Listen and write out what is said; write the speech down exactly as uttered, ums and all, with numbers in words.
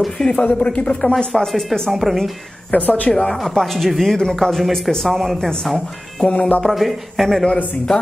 Eu preferi fazer por aqui para ficar mais fácil a inspeção para mim. É só tirar a parte de vidro no caso de uma inspeção, manutenção. Como não dá para ver, é melhor assim, tá?